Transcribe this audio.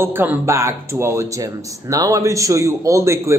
Welcome back to our gems. Now I will show you all the equipment.